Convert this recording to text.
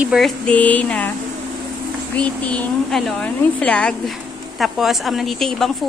Birthday na greeting, ano, yung flag. Tapos, nandito yung ibang food.